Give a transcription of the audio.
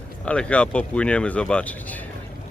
Ale chyba popłyniemy zobaczyć.